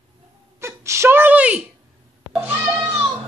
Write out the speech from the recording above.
Charlie! Help!